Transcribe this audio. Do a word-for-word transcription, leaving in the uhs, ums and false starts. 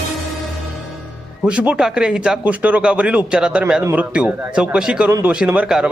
खुशबू ठाकरे हिचा कुष्ठरोगावरील उपचारादरम्यान मृत्यू, चौकशी करून दोषींवर कारवाई.